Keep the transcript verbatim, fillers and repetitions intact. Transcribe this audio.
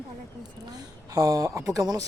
ওয়ালাইকুম সালাম। হ্যাঁ আপু, কেমন আছেন?